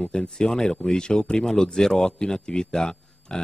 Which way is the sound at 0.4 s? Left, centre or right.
Left.